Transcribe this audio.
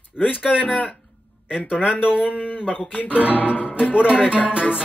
Luis Cadena entonando un bajo quinto de pura oreja.